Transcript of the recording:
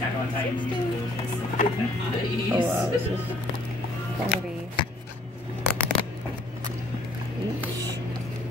Oh wow, this is quality. Each.